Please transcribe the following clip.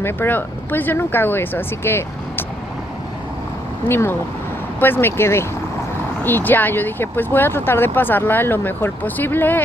Pero pues yo nunca hago eso, así que ni modo. Pues me quedé. Y ya, yo dije, pues voy a tratar de pasarla lo mejor posible.